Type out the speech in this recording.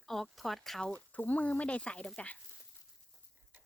ออกถอดเขาถุงมือไม่ได้ใส่ดอกจ้ะ